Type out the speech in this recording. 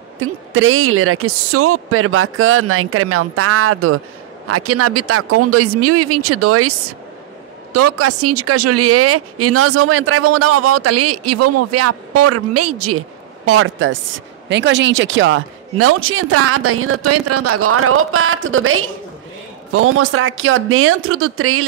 Tem um trailer aqui super bacana, incrementado, aqui na Habitacon 2022. Tô com a síndica Juliet e nós vamos entrar e vamos dar uma volta ali e vamos ver a Pormade Portas. Vem com a gente aqui, ó. Não tinha entrado ainda, tô entrando agora. Opa, tudo bem? Vamos mostrar aqui, ó, dentro do trailer.